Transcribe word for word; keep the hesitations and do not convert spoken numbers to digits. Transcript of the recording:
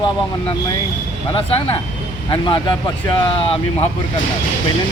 बाबा म्हणणार नाही, मला सांग ना. आणि माझा पक्ष आम्ही महापौर करणार. पहिल्यांदा.